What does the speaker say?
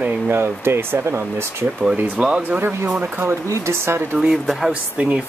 Of day 7 on this trip, or these vlogs, or whatever you want to call it, we decided to leave the house thingy.